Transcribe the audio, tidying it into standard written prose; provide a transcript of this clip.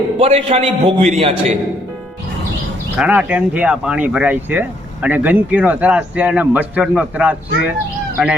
પરેશાની ભોગવી રહ્યા છે. ઘણા ટાઈમથી આ પાણી ભરાય છે અને ગંદકીનો ત્રાસ છે અને મચ્છરનો ત્રાસ છે અને.